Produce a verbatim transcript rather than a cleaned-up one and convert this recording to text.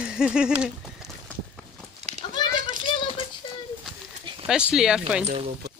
А Ваня, пошли лопать шарик. Пошли, Афонь.